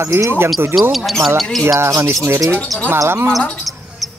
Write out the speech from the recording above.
Pagi jam 7 malam ya mandi sendiri, malam.